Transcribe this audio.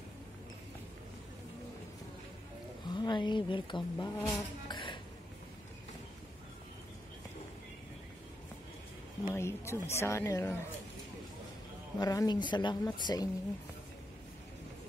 Hi, welcome back my YouTube channel. Maraming salamat sa inyo.